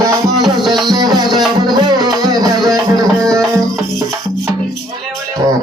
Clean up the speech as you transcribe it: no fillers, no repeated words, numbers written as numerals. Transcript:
బాగా పడిపో, బాగా పడిపో.